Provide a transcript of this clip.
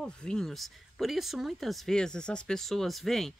Ovinhos. Por isso, muitas vezes as pessoas vêm.